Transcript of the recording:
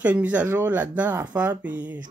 Il y a une mise à jour là-dedans à faire, puis je